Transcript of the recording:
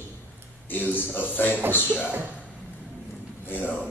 Is a thankless job. You know,